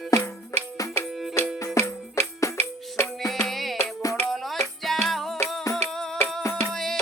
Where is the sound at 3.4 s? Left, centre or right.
Centre.